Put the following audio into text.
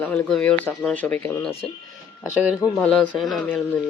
আসসালামু আলাইকুম ভিউয়ার্স, আপনারা সবাই কেমন আছেন? আশা করি খুব ভালো আছেন। আমি আলহামদুলিল্লাহ।